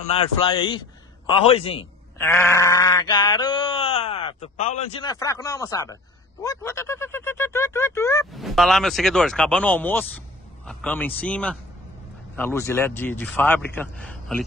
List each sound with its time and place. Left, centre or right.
0.0 s a man's voice: centre